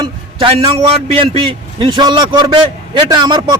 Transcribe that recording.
4 নং word BNP ইনশাল্লাহ করবে, এটা আমার।